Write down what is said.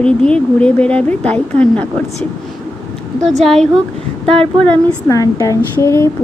দিয়ে ঘুরে বেড়াবে, তাই কান্না করছে। তো যাই হোক, তারপর আমি স্নান টান সেরে।